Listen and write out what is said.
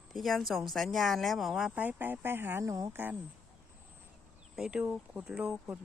ที่ยอนส่งสัญญาณแล้วบอกว่าไปไปไปหาหนูกัน ไปดูขุดรูขุด